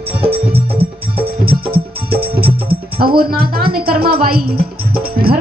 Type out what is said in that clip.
अब वो नादान कर्माबाई घर।